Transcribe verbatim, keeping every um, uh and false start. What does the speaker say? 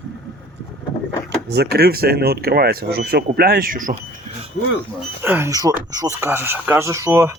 Закрився і не відкривається. Вже все купляєш чи що? Хуй знає. І що, що скажеш? Каже, що.